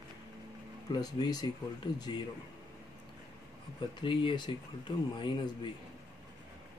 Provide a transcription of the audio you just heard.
Plus b is equal to 0. அப்போ 3a is equal to minus b.